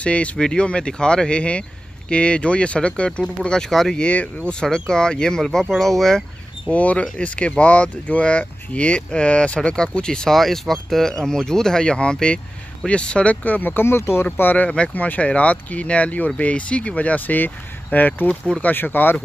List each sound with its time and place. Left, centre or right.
0.0 s speech: left; by 3.9 s centre
3.9 s speech: left; by 6.2 s centre
6.7 s speech: left
9.8 s speech: centre
10.3 s speech: centre; by 13.8 s left
13.8 s speech: left
14.4 s speech: left
15.0 s speech: left